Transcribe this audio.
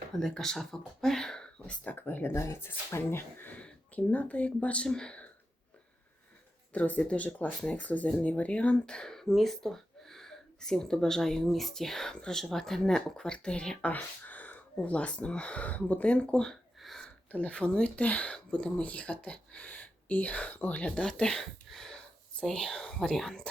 Велика шафа купе. Ось так виглядає ця спальня кімната, як бачимо. Друзі, дуже класний ексклюзивний варіант. Місто. Всім, хто бажає в місті проживати не у квартирі, а у власному будинку. Телефонуйте, будемо їхати і оглядати цей варіант.